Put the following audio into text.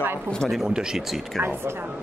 Dass man den Unterschied sieht, genau. Alles klar.